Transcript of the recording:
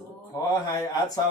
ขอให้อัศ